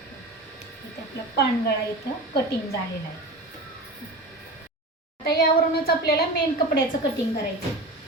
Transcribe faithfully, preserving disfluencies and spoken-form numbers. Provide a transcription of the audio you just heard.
इथे आपला पानगळा इथं कटिंग झालेला आहे. आता यावरूनच आपल्याला मेन कपड्याचं कटिंग करायचं.